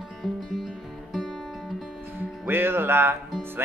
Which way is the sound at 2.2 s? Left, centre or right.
Right.